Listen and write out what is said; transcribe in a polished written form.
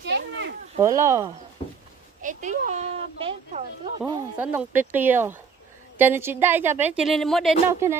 Ủa lo. Ồ, sao nông kia kia. Cho nên chị đây cho bé chị lên mất đến đâu cái này.